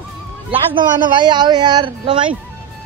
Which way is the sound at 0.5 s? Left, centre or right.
Centre.